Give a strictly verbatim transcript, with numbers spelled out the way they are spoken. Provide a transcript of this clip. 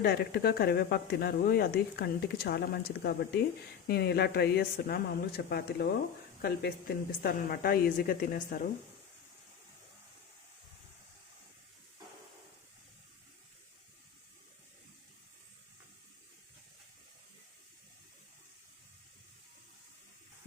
డైరెక్ట్గా కరివేపాకు తినరు, అది కంటికి చాలా మంచిది కాబట్టి నేను ఇలా ట్రై చేస్తున్నా. మామూలుగా చపాతీలో కలిపేసి తినిపిస్తాను అనమాట, ఈజీగా తినేస్తారు.